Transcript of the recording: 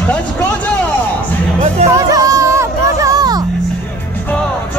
다시 꺼져! 꺼져! 꺼져!